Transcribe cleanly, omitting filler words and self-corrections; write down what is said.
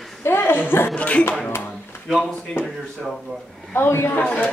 Very funny. You almost injured yourself, but. Oh yeah.